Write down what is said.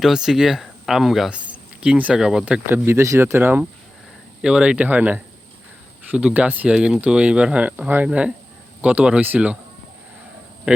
এটা হচ্ছে গিয়ে আম গাছ, কিং চাকাপাত, একটা বিদেশি জাতের আম। এবার এইটা হয় না, শুধু গাছই হয়, কিন্তু এইবার হয় না, গতবার হয়েছিল।